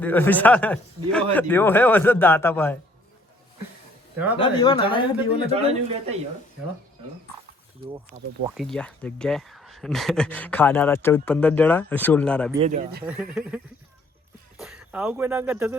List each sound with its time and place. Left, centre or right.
0.0 s speech: centre
4.4 s speech: centre
5.5 s a man's voice: right
8.1 s a man's voice: right
8.4 s speech: centre
12.5 s a man's voice: right
13.1 s speech: centre
14.6 s speech: centre